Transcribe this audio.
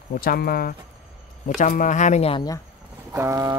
120 ngàn nhá.